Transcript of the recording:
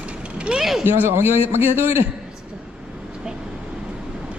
Dia masuk, bagi satu lagi dia. Cepat.